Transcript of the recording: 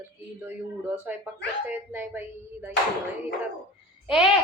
की हिला एवढं स्वयंपाक करता येत नाही बाई, हिला एवढं हे करता ए.